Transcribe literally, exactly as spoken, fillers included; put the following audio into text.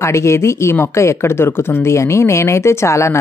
అడిగేది ఈ మొక్క ఎక్కడ దొరుకుతుంది అని. నేనైతే చాలా.